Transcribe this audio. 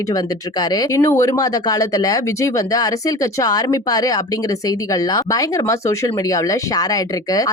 வந்துட்டு இருக்காரு. இன்னும் ஒரு மாத காலத்துல விஜய் வந்து அரசியல் கட்சி ஆரம்பிப்பாரு அப்படிங்கிற செய்திகள்லாம் பயங்கரமா சோசியல் மீடியாவில ஷேர் ஆயிட்டு இருக்கு.